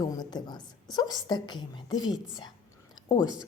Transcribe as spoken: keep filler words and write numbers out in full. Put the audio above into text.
Вас з ось такими. Дивіться. Ось.